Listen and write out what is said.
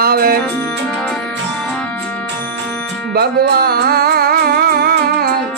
આવે ભગવાન.